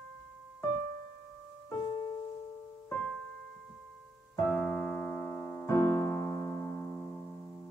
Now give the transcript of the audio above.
(no speech)